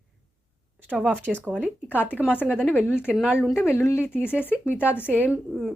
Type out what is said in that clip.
Stove off చేసుకోవాలి. ఈ కార్తీక మాసం కదండి, వెల్లుల్లి తిన్నాళ్ళు ఉంటే వెల్లుల్లి తీసేసి మిగతాది సేమ్.